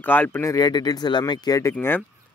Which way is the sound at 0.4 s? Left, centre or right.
Left.